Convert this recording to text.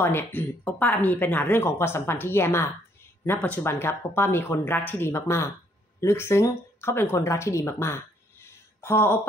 เนี่ย โอป้ามีปัญหาเรื่องของความสัมพันธ์ที่แย่มาก ณ ปัจจุบันครับโอป้ามีคนรักที่ดีมากๆ ลึกซึ้งเขาเป็นคนรักที่ดีมากๆ พอโอป